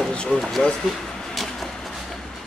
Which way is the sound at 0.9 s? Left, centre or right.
Centre.